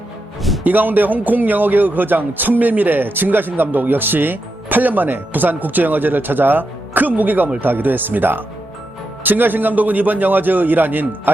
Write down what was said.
이 가운데 홍콩 영화계의 거장 첨밀밀의 진가신 감독 역시 8년 만에 부산국제영화제를 찾아 그 무게감을 더하기도 했습니다. 진가신 감독은 이번 영화제의 일환인